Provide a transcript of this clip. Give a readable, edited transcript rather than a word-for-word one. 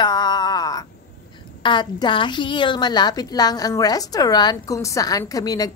At dahil malapit lang ang restaurant kung saan kami.